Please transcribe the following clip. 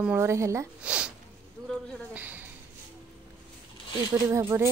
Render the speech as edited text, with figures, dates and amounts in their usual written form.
ମୂଳରେ ହେଲା। ଏହିପରି ଭାବରେ।